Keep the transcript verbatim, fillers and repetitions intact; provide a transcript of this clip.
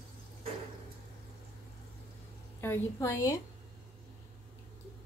Are you playing?